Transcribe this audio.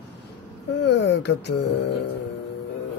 كانت.